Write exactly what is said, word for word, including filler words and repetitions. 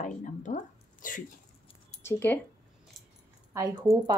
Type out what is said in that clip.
Pile number three, ठीक है। I hope.